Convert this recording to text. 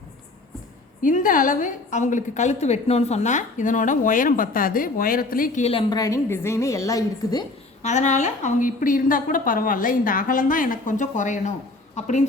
இந்த அளவு அவங்களுக்கு கழுத்து வெட்டணும்னு சொன்னால் இதனோட உயரம் பத்தாது. உயரத்துலேயும் கீழே எம்ப்ராய்டிங் டிசைனு எல்லாம் இருக்குது. அதனால் அவங்க இப்படி இருந்தால் கூட பரவாயில்ல, இந்த அகலம் தான் எனக்கு கொஞ்சம் குறையணும் அப்படின்னு.